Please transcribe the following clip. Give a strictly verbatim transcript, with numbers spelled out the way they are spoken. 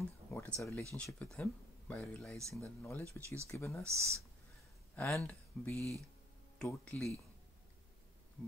What is our relationship with Him by realizing the knowledge which He's given us, and be totally.